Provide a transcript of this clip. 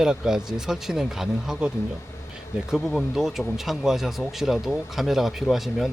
카메라까지 설치는 가능하거든요. 네, 그 부분도 조금 참고하셔서 혹시라도 카메라가 필요하시면.